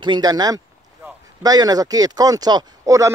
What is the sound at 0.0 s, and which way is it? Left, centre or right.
Speech, centre.